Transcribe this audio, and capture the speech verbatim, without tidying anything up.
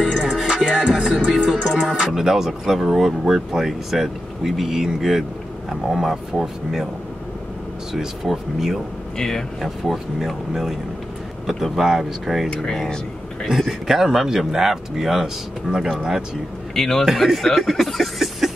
Yeah, I got some beef up on my. That was a clever word wordplay. He said, "We be eating good. I'm on my fourth meal." So his fourth meal? Yeah. And fourth meal million. But the vibe is crazy, crazy man. Crazy. It kind of reminds me of Nav, to be honest. I'm not gonna lie to you. You know what's messed up?